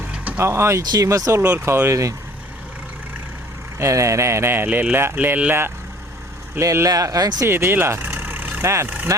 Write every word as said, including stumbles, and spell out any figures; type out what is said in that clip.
เอาเอาอีขี่มาส้นรถเขาเลยนี่ แน่แน่แน่แน่เล่นแล้วเล่นแล้ว เล่นแล้วอังซี่ดีล่ะ นั่น